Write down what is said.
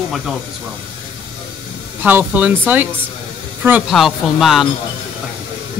My dog as well. Powerful insights from a powerful man. Thank you.